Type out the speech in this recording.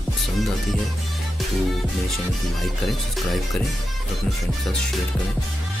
पसंद आती है तो मेरे चैनल को लाइक करें, सब्सक्राइब करें और अपने फ्रेंड के साथ शेयर करें।